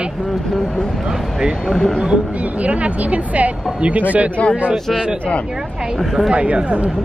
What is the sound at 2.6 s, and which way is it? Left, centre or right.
Speech, right.